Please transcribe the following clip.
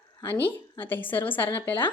आणि आता हे सर्व सारण आपल्याला.